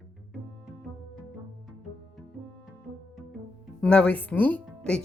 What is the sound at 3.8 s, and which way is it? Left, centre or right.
Speech, centre.